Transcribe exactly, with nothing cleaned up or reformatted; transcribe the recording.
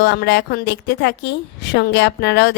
আমরা এখন দেখতে থাকি, সঙ্গে আপনারাও।